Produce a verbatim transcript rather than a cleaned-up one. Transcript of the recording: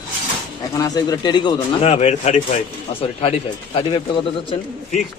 এখানে আছে এগুলো টেডি কবুতর না? না ভাই, এটা thirty five. Sorry, thirty five. Thirty ফাইভটা কত চাচ্ছেন? ফিক্স।